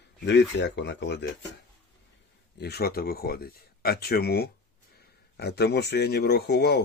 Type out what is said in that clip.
Дивіться, як вона кладеться. І що то виходить? А чому? А тому, що я не врахував.